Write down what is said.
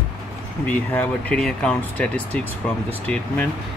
We have a trading account statistics from the statement.